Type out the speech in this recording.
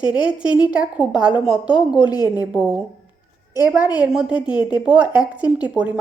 চেড়ে চিনিটা খুব ভালো মতো গলিয়ে নেব। এবার এর মধ্যে দিয়ে দেব 1 চিমটি পরিমাণ।